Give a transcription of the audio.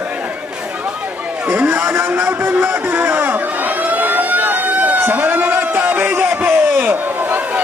ഇല്ല, ഞങ്ങൾ പിന്നോട്ടില്ല. സമരമുഖത്ത് ബിജെപി.